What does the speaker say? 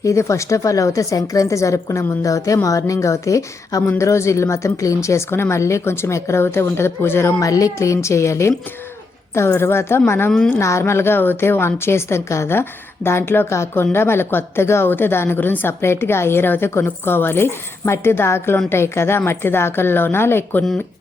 ఇది first of all అయితే సంక్రాంతి జరుపుకునే ముందు అయితే మార్నింగ్ అయితే ఆ ముందు రోజు ఇల్లు మొత్తం క్లీన్ చేసుకుని మళ్ళీ కొంచెం ఎక్కడైతే ఉంటుందో పూజ రూమ్ మళ్ళీ క్లీన్ చేయాలి. తర్వాత మనం నార్మల్గా అయితే వంట చేస్తాం కదా, దాంట్లో కాకుండా మళ్ళీ కొత్తగా అయితే దాని గురించి సపరేట్గా ఎయిర్ అయితే కొనుక్కోవాలి. మట్టి దాకలు ఉంటాయి కదా, ఆ మట్టి దాకల్లోన లైక్ కొన్ని.